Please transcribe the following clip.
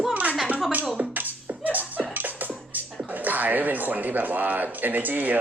ว่ามาจากนครปฐม ไทยเป็นคนที่แบบว่า energy เยอะ.